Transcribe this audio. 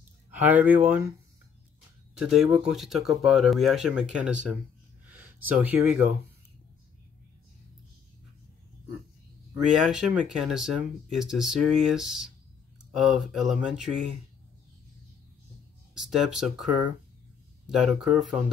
Hi everyone, today we're going to talk about a reaction mechanism. So here we go. Reaction mechanism is the series of elementary steps that occur from